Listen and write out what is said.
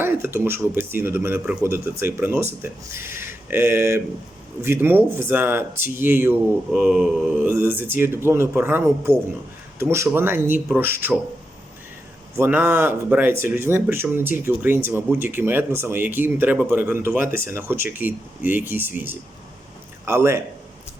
Тому що ви постійно до мене приходите це і приносите. Відмов за цією дипломною програмою повно, тому що вона ні про що. Вона вибирається людьми, причому не тільки українцями, а будь-якими етносами, яким треба перекантуватися на хоч якійсь візі. Але